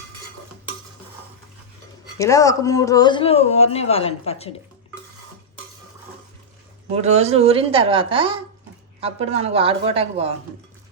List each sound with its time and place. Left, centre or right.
2.1 s speech: centre
6.9 s a woman's voice: centre